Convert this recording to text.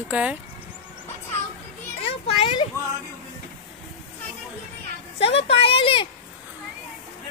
का है। अरे वो पायल है। सब पायल है।